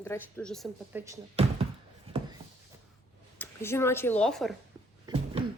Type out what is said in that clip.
До речі, дуже симпатична. Жіночий лофер.